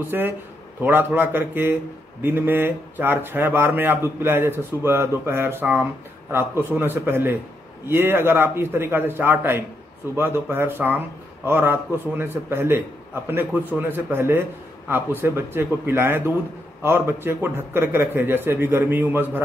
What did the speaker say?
उसे थोड़ा थोड़ा करके दिन में 4-6 बार में आप दूध पिलाएं, जैसे सुबह, दोपहर, शाम, रात को सोने से पहले। ये अगर आप इस तरीका से 4 टाइम, सुबह, दोपहर, शाम और रात को सोने से पहले, अपने खुद सोने से पहले आप उसे बच्चे को पिलाएं दूध, और बच्चे को ढक करके रखें। जैसे अभी गर्मी उमस भरा।